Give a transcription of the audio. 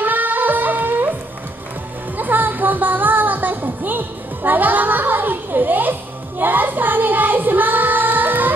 ます。皆さんこんばんは。私たちわがままホリックです。よろしくお願いします。